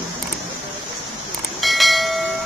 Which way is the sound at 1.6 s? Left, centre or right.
Centre.